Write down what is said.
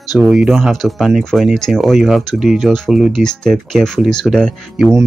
So you don't have to panic for anything. All you have to do is just follow this step carefully so that you won't